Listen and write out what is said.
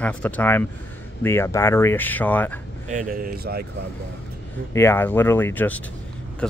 Half the time, the battery is shot. And it is iCloud locked. Yeah, I literally just, because